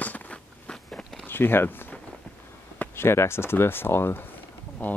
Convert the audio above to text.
She had access to this all.